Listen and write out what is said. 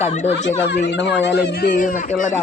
കണ്ടു വെച്ചേക്കാം, വീണ് പോയാൽ എന്ത് ചെയ്യും എന്നൊക്കെയുള്ളൊരു.